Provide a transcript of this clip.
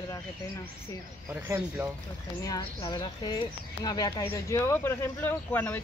Verdad, qué pena, sí. Por ejemplo. Pues genial, la verdad es que no había caído yo, por ejemplo, cuando voy.